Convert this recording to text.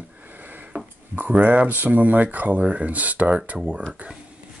Grab some of my color and start to work.